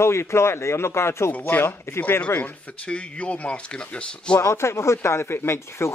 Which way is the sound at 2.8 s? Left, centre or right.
Left.